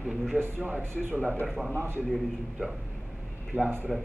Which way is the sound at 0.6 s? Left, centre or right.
Right.